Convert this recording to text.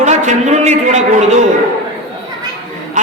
కూడా చంద్రుణ్ణి చూడకూడదు.